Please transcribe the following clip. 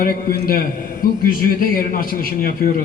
Mübarek günde bu güzide yerin açılışını yapıyoruz.